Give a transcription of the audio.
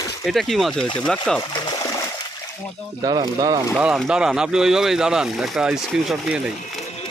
এটা কি মাছ হয়েছে? Black cup. দাঁড়ান দাঁড়ান দাঁড়ান দাঁড়ান, আপনি ওইভাবেই দাঁড়ান, একটা স্ক্রিনশট নিয়ে নেই।